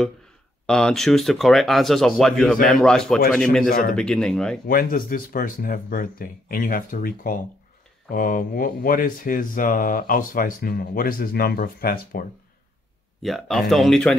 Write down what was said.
To choose the correct answers of what you have memorized for 20 minutes at the beginning, right? When does this person have birthday? And you have to recall. What is his Ausweisnummer? What is his number of passport? Yeah, after only 20